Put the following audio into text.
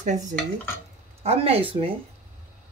चाहिए। अब मैं इसमें